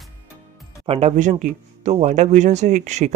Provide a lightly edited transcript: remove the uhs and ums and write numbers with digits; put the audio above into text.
Wanda vision की, तो Wanda vision से एक शिकायत।